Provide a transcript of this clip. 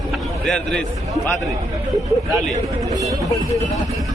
13, 30, 35, 40.